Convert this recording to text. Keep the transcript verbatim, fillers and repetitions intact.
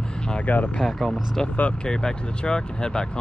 I gotta pack all my stuff up, carry it back to the truck, and head back home.